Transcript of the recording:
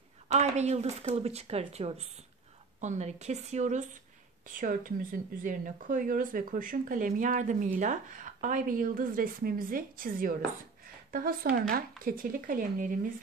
Ay ve yıldız kalıbı çıkartıyoruz. Onları kesiyoruz. Tişörtümüzün üzerine koyuyoruz ve kurşun kalem yardımıyla ay ve yıldız resmimizi çiziyoruz. Daha sonra keçeli kalemlerimizle